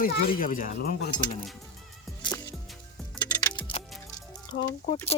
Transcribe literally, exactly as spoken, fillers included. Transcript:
জড়িয়ে যাবে, যা লরম করে তোলে না। ঢং করতে।